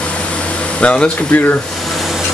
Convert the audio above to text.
Now on this computer,